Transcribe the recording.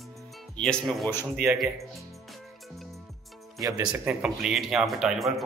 ये इसमें वॉशरूम दिया गया, ये आप देख सकते हैं कंप्लीट यहाँ पे टाइल वर्क।